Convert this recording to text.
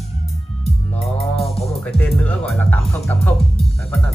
Nó có một cái tên nữa gọi là 8080. Đấy, vẫn là.